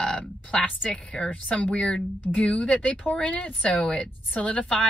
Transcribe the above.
plastic or some weird goo that they pour in it so it solidifies.